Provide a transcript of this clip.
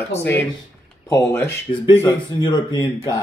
Same Polish. He's big Eastern European guy.